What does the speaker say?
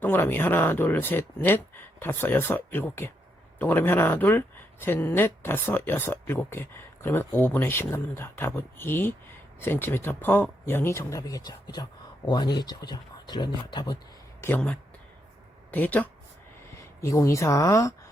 동그라미 하나, 둘, 셋, 넷, 다섯, 여섯, 일곱 개. 동그라미 하나, 둘, 셋, 넷, 다섯, 여섯, 일곱 개. 그러면 5분의 10 남는다. 답은 2 cm per 년이 정답이겠죠. 그죠? 5 아니겠죠. 그죠? 틀렸네요. 답은 기역만. 되겠죠? 2024.